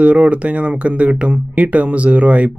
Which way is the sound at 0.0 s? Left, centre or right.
Right.